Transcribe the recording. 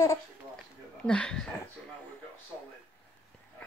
No. So now we've got a solid.